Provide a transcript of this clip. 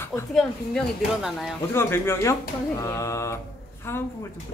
어떻게 하면 100명이 늘어나나요? 어떻게 하면 100명이요? 선생님. 아, 사은품을 좀.